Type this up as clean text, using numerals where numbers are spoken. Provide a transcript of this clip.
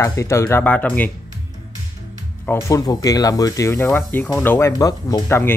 Thì trừ ra 300.000. Còn full phụ kiện là 10 triệu nha các bác, chuyển khoản đủ em bớt 100.000.